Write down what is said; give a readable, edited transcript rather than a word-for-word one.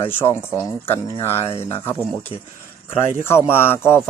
ในช่องของกันงายนะครับผมโอเค ใครที่เข้ามาก็